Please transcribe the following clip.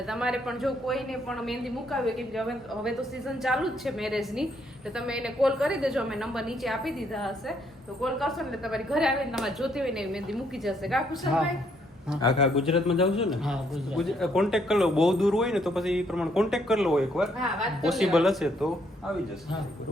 તમારે પણ જો કોઈને પણ મહેંદી મુકાવી હોય, કેમ કે હવે તો સિઝન ચાલુ જ છે મેરેજની, તો તમે એને કોલ કરી દેજો. અમે નંબર નીચે આપી દીધા હશે, તો કોલ કરશો ને એટલે તમારી ઘરે આવીને તમારે જોતી હોય ને એવી મહેંદી મૂકી જશે. કા કુશલભાઈ? આખા ગુજરાતમાં જાવ છો ને? હા, ગુજરાત. કોન્ટેક્ટ કરી લો. બહુ દૂર હોય ને તો પછી એ પ્રમાણે કોન્ટેક્ટ કરી લો એકવાર. હા, વાત કરી. પોસિબલ હશે તો આવી જશે. હા.